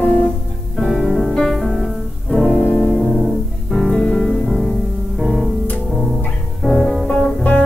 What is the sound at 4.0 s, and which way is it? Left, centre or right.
Music, left.